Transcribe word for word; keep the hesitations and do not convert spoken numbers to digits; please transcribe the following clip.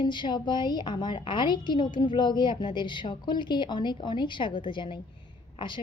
সবাই? আমার আর একটি নতুন ব্লগে আপনাদের সকলকে অনেক অনেক স্বাগত জানাই। আশা।